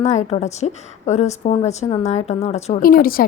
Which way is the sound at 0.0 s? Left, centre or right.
Left.